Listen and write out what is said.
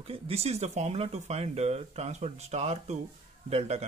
Okay, this is the formula to find transfer star to delta.